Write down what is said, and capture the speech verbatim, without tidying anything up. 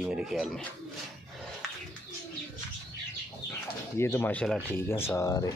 मेरे ख्याल में। ये तो माशाल्लाह ठीक है सारे।